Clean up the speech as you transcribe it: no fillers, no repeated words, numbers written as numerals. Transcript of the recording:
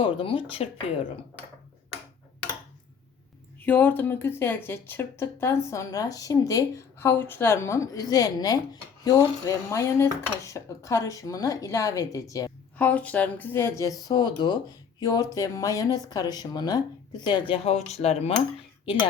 Yoğurdumu çırpıyorum. Yoğurdumu güzelce çırptıktan sonra şimdi havuçlarımın üzerine yoğurt ve mayonez karışımını ilave edeceğim. Havuçlarım güzelce soğudu. Yoğurt ve mayonez karışımını güzelce havuçlarıma ilave.